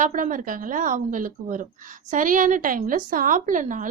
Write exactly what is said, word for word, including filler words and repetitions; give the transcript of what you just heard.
சாப்பிடாம இருக்காங்களா அவங்களுக்கு வரும். சரியான டைமில் சாப்பிடலனாலும்.